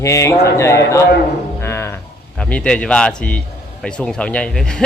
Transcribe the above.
แฮงสาวใหญ่เนาะ ก็มีแต่สิว่าสิไปส่งสาวใหญ่เลย